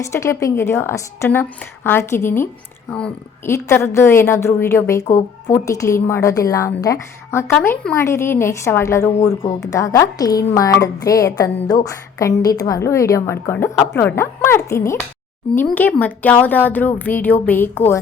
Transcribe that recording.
ಎಷ್ಟು ಕ್ಲಿಪ್ಪಿಂಗ್ ಇದೆಯೋ ಅಷ್ಟನ್ನು ಹಾಕಿದ್ದೀನಿ. ಈ ಥರದ್ದು ಏನಾದರೂ ವೀಡಿಯೋ ಬೇಕು, ಪೂರ್ತಿ ಕ್ಲೀನ್ ಮಾಡೋದಿಲ್ಲ ಅಂದರೆ ಕಮೆಂಟ್ ಮಾಡಿರಿ. ನೆಕ್ಸ್ಟ್ ಯಾವಾಗಲಾದರೂ ಊರಿಗೆ ಹೋಗಿದಾಗ ಕ್ಲೀನ್ ಮಾಡಿದ್ರೆ ತಂದು ಖಂಡಿತವಾಗ್ಲೂ ವೀಡಿಯೋ ಮಾಡಿಕೊಂಡು ಅಪ್ಲೋಡ್ನ ಮಾಡ್ತೀನಿ. ನಿಮಗೆ ಮತ್ಯಾವುದಾದ್ರೂ ವೀಡಿಯೋ ಬೇಕು.